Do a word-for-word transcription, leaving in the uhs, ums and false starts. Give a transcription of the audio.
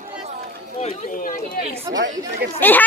It